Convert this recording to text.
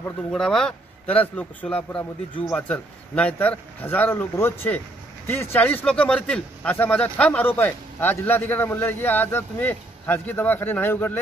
उघडावा तरच लोक सोलापुरामध्ये जीव वाचल, नाहीतर हजारो लोक रोजचे 30-40 लोक मरतील असा माझा ठाम आरोप आहे. आज जिल्हाधिकाऱ्यांना म्हणलं की आज जर तुम्ही खाजगी दवाखाने नाही उघडले.